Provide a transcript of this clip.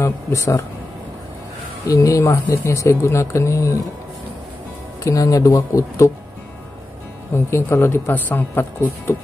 Besar. Ini magnetnya saya gunakan ini mungkin hanya 2 kutub. Mungkin kalau dipasang 4 kutub.